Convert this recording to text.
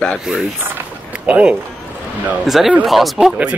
Backwards. Oh. No. Is that even possible? That's